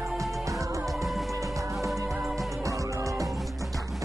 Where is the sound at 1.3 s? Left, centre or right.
Right.